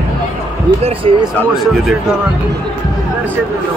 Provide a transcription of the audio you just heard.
इधर से इस मौसम ये देखो। इधर से ले लो।